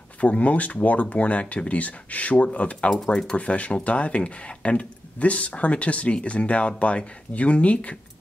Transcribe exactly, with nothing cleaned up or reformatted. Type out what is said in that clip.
for most waterborne activities short of outright professional diving. And this hermeticity is endowed by unique